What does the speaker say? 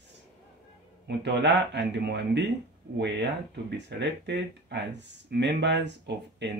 Mutola and Mwambi were to be selected as members of a